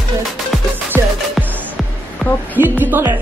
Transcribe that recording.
Coffee. يدي طلع.